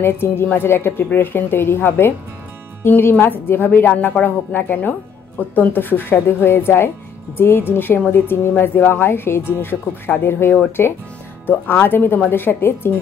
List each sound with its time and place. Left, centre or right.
0.0 s a woman's voice: left